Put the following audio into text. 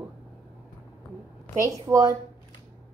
Thanks for.